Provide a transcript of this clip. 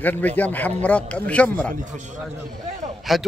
غنميه محمرة مجمره. هادو.